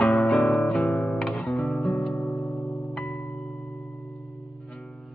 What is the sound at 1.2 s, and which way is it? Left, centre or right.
Music, centre.